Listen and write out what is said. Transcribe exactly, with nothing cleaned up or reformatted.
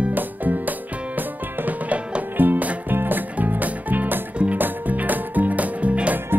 (no speech)